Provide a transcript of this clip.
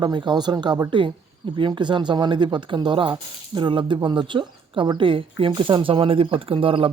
మీకు అవసరం కాబట్టి ఈ పిఎం కిసాన్ సమ్మాన్ నిధి పథకం ద్వారా మీరు లబ్ధి పొందొచ్చు. కాబట్టి పిఎం కిసాన్ సమ్మాన్ నిధి పథకం ద్వారా లబ్ధి.